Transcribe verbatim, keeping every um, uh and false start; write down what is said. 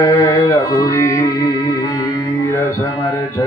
रघुवीर समर्थ.